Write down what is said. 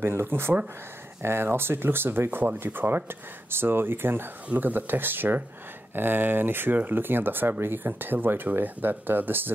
Been looking for, and also it looks a very quality product. So you can look at the texture, and if you're looking at the fabric, you can tell right away that this is a